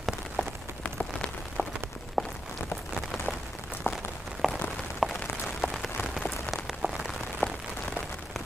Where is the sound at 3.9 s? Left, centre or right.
Left.